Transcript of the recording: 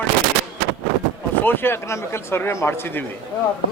ಮಾಡಿ socio economical survey ಮಾಡಿಸಿದ್ದೀವಿ.